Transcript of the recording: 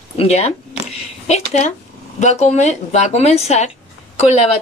¿Ya? Esta va a comenzar con la